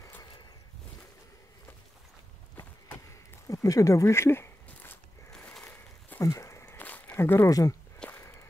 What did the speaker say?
Вот мы сюда вышли. Он огорожен.